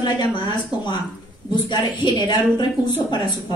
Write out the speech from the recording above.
Las llamadas como a buscar generar un recurso para su